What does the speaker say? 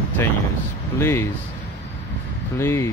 10 years. Please. Please.